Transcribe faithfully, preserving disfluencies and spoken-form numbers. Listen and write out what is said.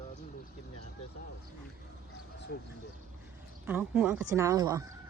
ลูกกินหญ้าแต่เช้า สุ่มเด้ เอ้าง่วงก็สิหนาวเลยบ่?